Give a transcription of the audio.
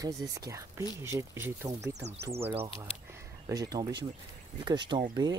Très escarpé. J'ai tombé tantôt, alors j'ai tombé. Vu que je tombais,